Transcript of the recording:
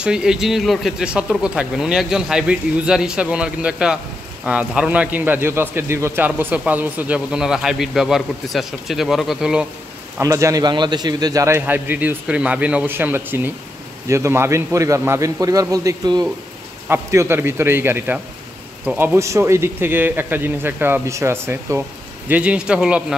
এই জিনিসগুলোর ক্ষেত্রে সতর্ক থাকবেন। উনি একজন হাইব্রিড ইউজার হিসাবে ওনার কিন্তু একটা ধারণা, কিংবা যেহেতু আজকে দীর্ঘ 4 বছর 5 বছর যাবত ওনারা হাইব্রিড ব্যবহার করতেছে। আর সবচেয়ে বড় কথা হলো, আমরা জানি বাংলাদেশের ভিতরে যারাই হাইব্রিড ইউজ করি মাবিন অবশ্যই আমরা চিনি, যেহেতু মাবিন পরিবার, মাবিন পরিবার বলতে একটু আত্মীয়তার ভিতরে এই গাড়িটা। তো অবশ্য এই দিক থেকে একটা জিনিস, একটা বিষয় আছে। তো যে জিনিসটা হলো আপনার